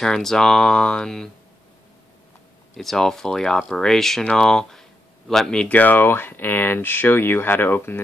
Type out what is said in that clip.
Turns on. It's all fully operational. Let me go and show you how to open